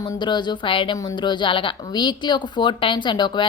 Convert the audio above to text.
ముందు రోజు, ఫ్రైడే ముందు రోజు, అలాగా వీక్లీ ఒక 4 టైమ్స్ అండి. ఒకవేళ.